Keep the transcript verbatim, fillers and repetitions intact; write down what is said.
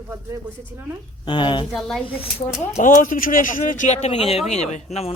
ভদ্র হয়ে বসেছিল না। হ্যাঁ। লাইফে কি করবো? ও, তুমি সরে এসো, সরে, চেয়ারটা ভেঙে যাবে, ভেঙে যাবে না।